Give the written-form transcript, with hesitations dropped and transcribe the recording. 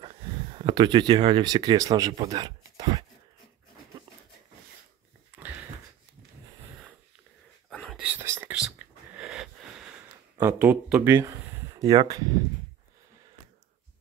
А то тьоті Галі всі кресла вже подер. Давай. А ну йди сюди, Снікерс. А тут тобі як?